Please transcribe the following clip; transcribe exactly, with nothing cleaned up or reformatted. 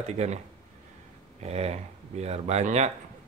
Tiga nih. Oke, biar banyak.